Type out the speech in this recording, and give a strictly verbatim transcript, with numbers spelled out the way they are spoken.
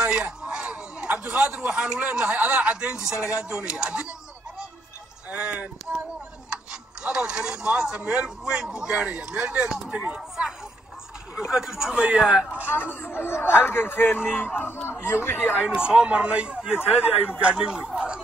Cabdiqaadir waxaanu leenahay adaa caddayntiisa lagaa doonaya. Haddii hadalkani maanta meel weyn buu gaadhaya, meel dheer buu tegaya, wuxuu ka turjumayaa halgankeennii iyo wixii aynu soo marnay iyo taladii aynu gaadhnay wey.